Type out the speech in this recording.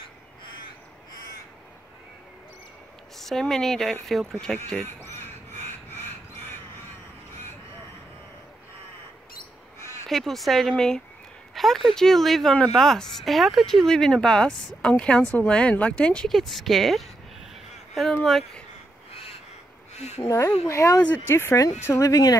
So many don't feel protected. People say to me, how could you live on a bus? How could you live in a bus on council land? Like, don't you get scared? And I'm like, no, how is it different to living in a